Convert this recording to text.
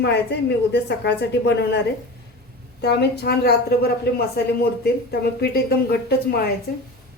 मळायचे. मी उद्या सकाळसाठी बनवणार आहे, त्यामुळे छान रात्रभर आपले मसाले मुरतील, त्यामुळे पीठ एकदम घट्टच मळायचे.